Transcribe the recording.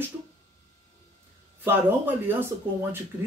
Farão uma aliança com o anticristo.